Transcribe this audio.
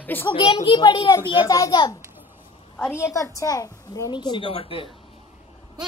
इसको गेम की पड़ी रहती है चाहे जब। और ये तो अच्छा है, ग्रैनी खेलता है।